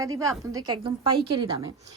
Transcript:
দিবে আপনাদেরকে একদম পাইকারি দামে।